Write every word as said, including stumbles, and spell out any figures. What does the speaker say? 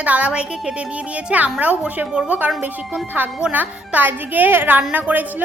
দাদাভাইকে খেতে দিয়ে দিয়েছে, আমরাও বসে পড়বো, কারণ বেশিক্ষণ থাকবো না। তো আজকে রান্না করেছিল।